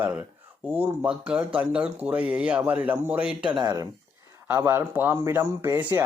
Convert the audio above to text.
ஊர் மக்கள் தங்கள் குறையை அவரிடம் முறையிட்டனர். அவர் பாம்பிடம் பேசி.